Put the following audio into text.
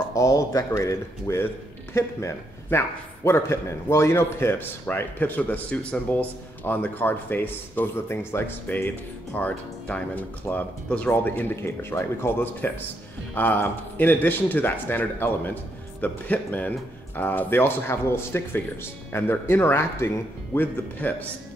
All decorated with Pipmen. Now, what are Pipmen? Well, you know pips, right? Pips are the suit symbols on the card face. Those are the things like spade, heart, diamond, club. Those are all the indicators, right? We call those pips. In addition to that standard element, the Pipmen, they also have little stick figures, and they're interacting with the pips.